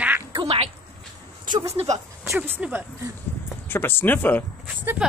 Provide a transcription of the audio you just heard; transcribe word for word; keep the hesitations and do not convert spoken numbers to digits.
Cool, mate. Tripper sniffer. Tripper sniffer. Tripper sniffer? Sniffer.